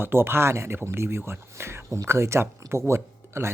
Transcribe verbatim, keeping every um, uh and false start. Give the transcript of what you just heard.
ตัวผ้าเนี่ยเดี๋ยวผมรีวิวก่อน ผมเคยจับพวก Word หลาย